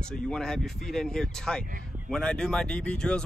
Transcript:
So you want to have your feet in here tight. When I do my DB drills